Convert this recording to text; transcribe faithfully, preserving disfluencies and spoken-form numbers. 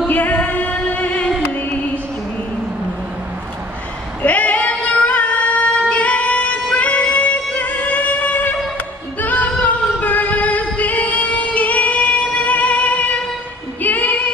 Gallantly streaming, and the rocket red glare, the bomb bursting in air, gave.